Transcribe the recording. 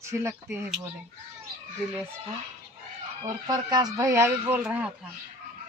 अच्छी लगती है बोले दिलेश को। और प्रकाश भैया भी बोल रहा था।